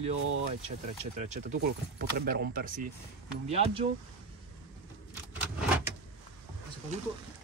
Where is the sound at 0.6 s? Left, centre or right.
Centre.